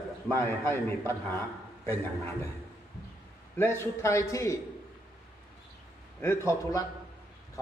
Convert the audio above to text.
ไม่ให้มีปัญหาเป็นอย่างนั้นเลย และสุดท้ายที่ ทอทุรัส